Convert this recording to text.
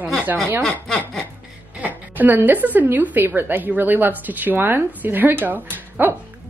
Ones, don't you? And then this is a new favorite that he really loves to chew on. See, there we go. Oh.